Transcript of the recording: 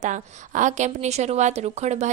હતા. આ કેમ્પની શરૂઆત રૂખડભાઈ.